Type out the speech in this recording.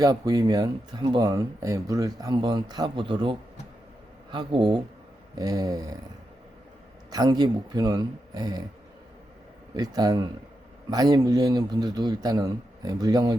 가 보이면 한번 물을 한번 타보도록 하고, 단기 목표는 일단 많이 물려있는 분들도 일단은 물량을.